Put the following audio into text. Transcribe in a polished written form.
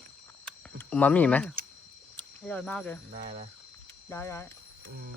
อูมามิไหม อร่อยมากเลย ได้นะ ได้ได้ อืม